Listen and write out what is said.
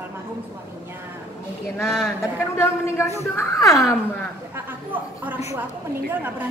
Almarhum suaminya. Kemungkinan. Tapi kan udah meninggalnya udah lama. Aku, orang tua aku meninggal nggak pernah.